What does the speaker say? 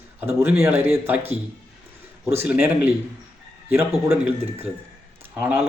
அதன் உரிமையாளரே தாக்கி ஒரு சில நேரங்களில் இறப்பு கூட நிகழ்ந்திருக்கிறது. ஆனாலும்.